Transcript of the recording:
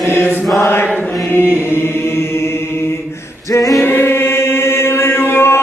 Is my plea. Daily.